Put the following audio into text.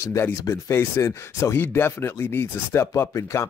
That he's been facing. So he definitely needs to step up in competition.